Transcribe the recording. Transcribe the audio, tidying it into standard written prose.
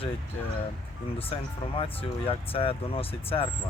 Він несе інформацію, як це доносить церква.